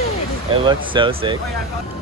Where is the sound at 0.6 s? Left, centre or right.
Centre.